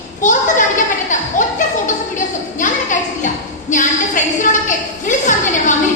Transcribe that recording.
പുറത്ത് കാണിക്കാൻ പറ്റാത്ത ഒറ്റ ഫോട്ടോസും വീഡിയോസും ഞാൻ നിനക്ക് അയച്ചിട്ടില്ല. ഞാൻ എന്റെ ഫ്രണ്ട്സിനോടൊക്കെ വിളിച്ചു പറഞ്ഞല്ലേ.